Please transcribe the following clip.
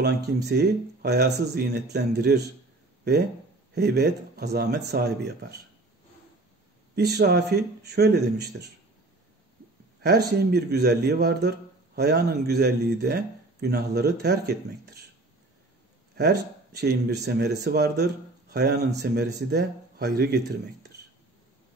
Olan kimseyi hayası zinetlendirir ve heybet, azamet sahibi yapar. Bişr-i Hafi şöyle demiştir. Her şeyin bir güzelliği vardır. Hayanın güzelliği de günahları terk etmektir. Her şeyin bir semeresi vardır. Hayanın semeresi de hayrı getirmektir.